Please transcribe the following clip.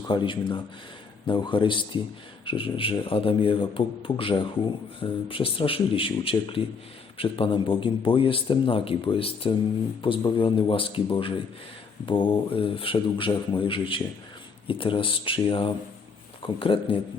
Słuchaliśmy na Eucharystii, że Adam i Ewa po grzechu przestraszyli się, uciekli przed Panem Bogiem, bo jestem nagi, bo jestem pozbawiony łaski Bożej, bo wszedł grzech w moje życie. I teraz czy ja konkretnie